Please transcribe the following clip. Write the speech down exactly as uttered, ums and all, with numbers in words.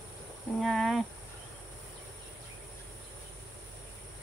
ไง